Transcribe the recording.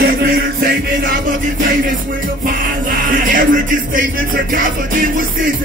Entertainment, I'm a containment, swing a fine line. Arrogant statements are confident with sense.